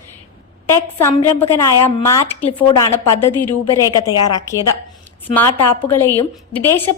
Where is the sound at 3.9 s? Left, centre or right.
Centre.